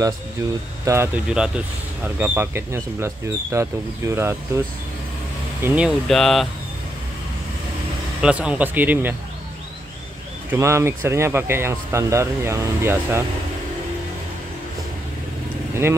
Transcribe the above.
11.700.000, harga paketnya 11.700.000. Ini udah plus ongkos kirim ya. Cuma mixernya pakai yang standar, yang biasa. Ini.